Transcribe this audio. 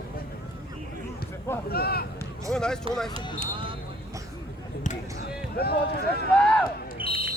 정현 nice, 정현 nice.